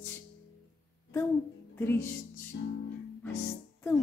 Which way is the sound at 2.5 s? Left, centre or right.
Left.